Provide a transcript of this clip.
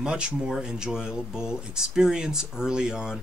Much more enjoyable experience early on.